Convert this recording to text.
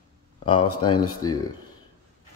All stainless steel.